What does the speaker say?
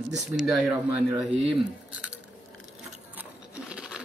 Bismillahirrahmanirrahim.